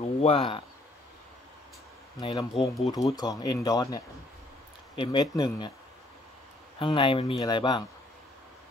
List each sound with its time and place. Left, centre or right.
0.2 s speech: left
2.1 s speech: centre
6.8 s speech: centre